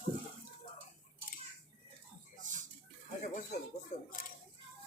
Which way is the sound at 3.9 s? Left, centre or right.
Left.